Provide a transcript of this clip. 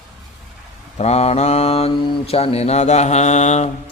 Tranancha ninadaha.